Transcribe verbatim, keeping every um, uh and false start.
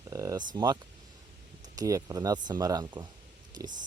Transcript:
Е, смак такий, як Ренат Семеренко. Такий.